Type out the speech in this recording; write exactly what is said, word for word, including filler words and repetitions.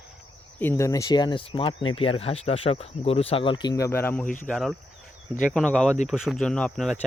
Indonesian smart Napier ঘাস। দর্শক, গরু, ছাগল কিংবা বেড়া, মহিষ, গারল, যে কোনো গবাদি পশুর জন্য আপনারা।